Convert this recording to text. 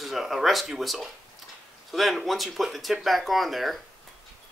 This is a rescue whistle. So then once you put the tip back on there,